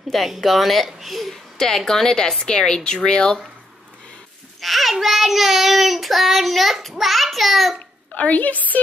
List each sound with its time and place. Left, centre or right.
0.1 s child singing: centre
0.8 s speech: centre
1.9 s a woman's voice: centre
4.6 s a sound: centre
4.9 s child singing: centre
8.1 s a woman's voice: left